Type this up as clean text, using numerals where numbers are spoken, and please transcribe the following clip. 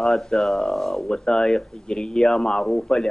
وثائق هجرية معروفة.